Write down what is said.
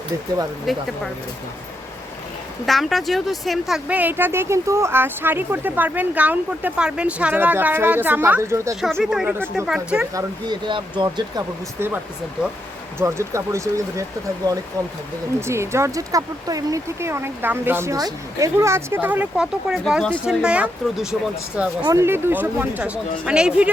দেখতে পারবেন কিন্তু আপনারা। দেখতে পারবেন। দামটা যেহেতু সেম থাকবে, এটা দিয়ে কিন্তু শাড়ি করতে পারবেন, গাউন করতে পারবেন, সারারা, গারারা, জামা সবই তৈরি করতে পারছেন। কারণ কি, এটা জর্জেট কাপড়, বুঝতেই পারতেছেন তো, জর্জেট কাপড় হিসেবে কিন্তু রেটটা থাকবে অনেক কম থাকবে কিন্তু। জি, জর্জেট কাপড় তো এমনি থেকেই অনেক দাম বেশি হয়। বেশি। এগুলো আজকে তাহলে কত করে গজ দিচ্ছেন ভাইয়া? মাত্র 250 টাকা গজ। অনলি 250। মানে এই ভিডিও।